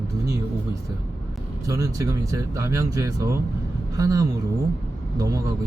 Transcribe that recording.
눈이 오고 있어요. 저는 지금 이제 남양주에서 하남으로 넘어가고.